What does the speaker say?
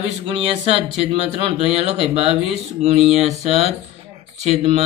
22 ગુણ્યા 7 છેદમાં 3, તો અહીંયા લખાય 22 ગુણ્યા 7 છેદમાં.